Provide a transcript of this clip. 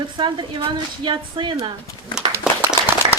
Олександр Іванович Яцина.